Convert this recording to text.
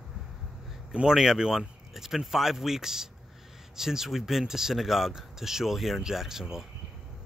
Good morning, everyone. It's been 5 weeks since we've been to synagogue, to shul here in Jacksonville.